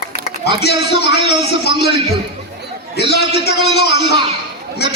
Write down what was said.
மத்திய அரசு மாநில அரசு பங்களிப்பு எல்லா திட்டங்களிலும் அதுதான்.